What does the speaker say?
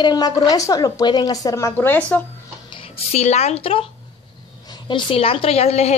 Quieren más grueso, lo pueden hacer más grueso. Cilantro. El cilantro ya les he